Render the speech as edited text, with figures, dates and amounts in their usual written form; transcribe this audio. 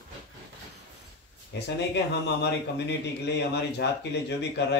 ऐसा नहीं कि हम हमारी कम्युनिटी के लिए, हमारी जात के लिए जो भी कर रहे।